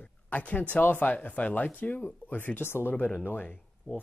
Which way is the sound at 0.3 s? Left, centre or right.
Left.